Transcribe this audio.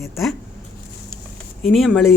ഇനി നമ്മൾ